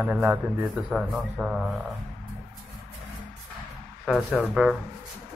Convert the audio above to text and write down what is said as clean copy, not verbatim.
Channel natin dito sa ano, sa server.